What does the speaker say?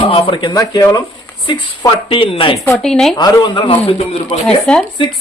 Offer కింద కేవలం 649. 649. 649 రూపాయలకి. Yes, sir. Six.